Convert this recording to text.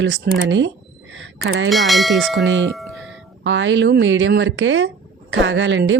తెలుస్తుందని. కడాయిలో ఆయిల్ తీసుకుని ఆయిల్ మీడియం వరకే కాగాలండి.